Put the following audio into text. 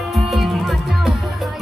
เจ้าผู้เคย